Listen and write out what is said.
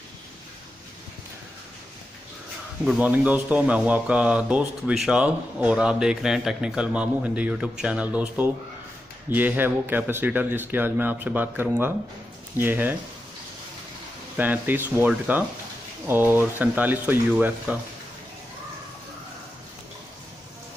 Good morning दोस्तों, मैं हूं आपका दोस्त विशाल और आप देख रहे हैं टेक्निकल मामू हिंदी यूट्यूब चैनल। दोस्तों ये है वो कैपेसिटर जिसकी आज मैं आपसे बात करूंगा। ये है 35 वोल्ट का और 4700 UF का।